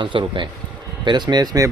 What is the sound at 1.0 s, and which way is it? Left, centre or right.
Speech, right.